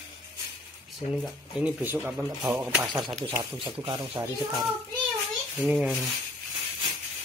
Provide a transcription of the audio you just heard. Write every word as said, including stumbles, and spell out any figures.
Sini tak, ini besok kapan tak bawa ke pasar satu-satu, satu karung sehari sekarung. Ini kan.